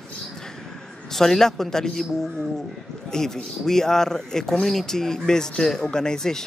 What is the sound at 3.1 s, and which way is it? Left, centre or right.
Speech, centre.